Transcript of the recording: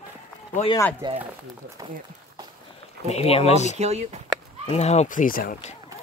Well, you're not dead, actually. Maybe I'm Want me to kill you? No, please don't.